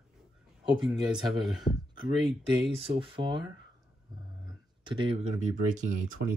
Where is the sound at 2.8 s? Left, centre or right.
Right.